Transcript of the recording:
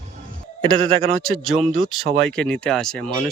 এটাতে দেখানো হচ্ছে যমদূত সবাইকে নিতে আসে, মানুষ।